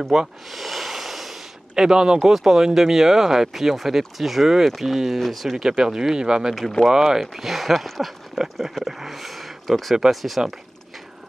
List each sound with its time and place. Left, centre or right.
0.0 s speech: centre
0.5 s a sound: centre
1.8 s speech: centre
5.6 s speech: centre
10.4 s speech: centre